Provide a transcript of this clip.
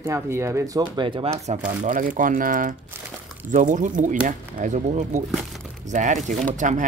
Theo thì bên shop về cho bác sản phẩm đó là cái con robot hút bụi nhá. Đấy, robot hút bụi. Giá thì chỉ có 120.